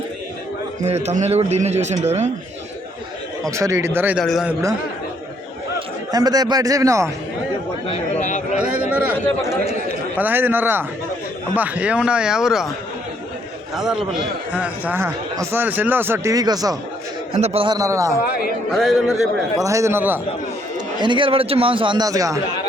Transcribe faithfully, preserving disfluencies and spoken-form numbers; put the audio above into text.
మీరు తమ్ముళ్ళు కూడా దీన్ని చూసి ఉంటారు. ఒకసారి వీటి ధర ఇది అడుగుదాం ఇప్పుడు. ఏం పెద్ద అబ్బా, ఎటు చెప్పినావు? పదహైదున్నర. అబ్బా, ఏమున్నావు? ఎవరు? వస్తా, సెల్లో వస్తావు, టీవీకి వస్తావు. ఎంత? పదహారున్నరనా? పదహైదున్నర. ఎన్ని కేలు పడచ్చు మాంసం అందాజుగా?